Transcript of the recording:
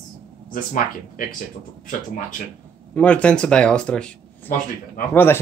Ze smakiem, jak się to tu przetłumaczy. Może ten, co daje ostrość. Możliwe, no. Woda się.